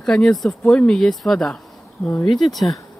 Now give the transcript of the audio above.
Наконец-то в пойме есть вода. Вон, видите?